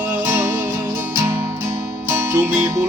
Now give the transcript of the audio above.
Sumibol.